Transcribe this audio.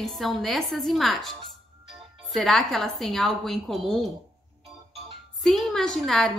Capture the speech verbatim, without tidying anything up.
Atenção nessas imagens. Será que elas têm algo em comum? Se imaginarmos